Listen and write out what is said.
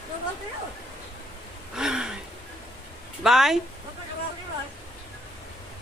Vai.